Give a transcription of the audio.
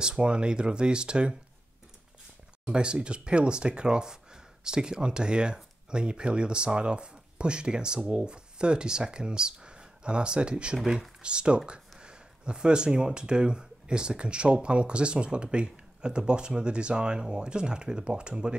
This one and either of these two. And basically just peel the sticker off, stick it onto here, and then you peel the other side off, push it against the wall for 30 seconds, and that's it, it should be stuck. The first thing you want to do is the control panel, because this one's got to be at the bottom of the design, or it doesn't have to be at the bottom, but